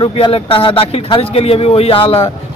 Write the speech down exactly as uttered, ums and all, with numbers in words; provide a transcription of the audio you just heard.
रुपया लगता है, दाखिल खारिज के लिए भी वही हाल है।